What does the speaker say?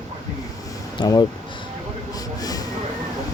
আমার।